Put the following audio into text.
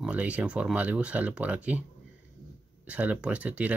Como le dije, en forma de U, sale por aquí, sale por este tira.